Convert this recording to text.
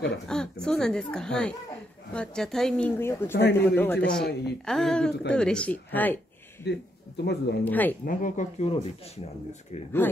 から始まってます。あ、そうなんですか。はい。じゃあタイミングよく来たってこと、私。ああ、嬉しい。はい。で、まず長岡京の歴史なんですけれど、